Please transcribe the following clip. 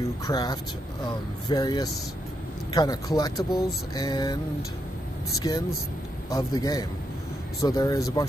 Craft various kind of collectibles and skins of the game. So there is a bunch.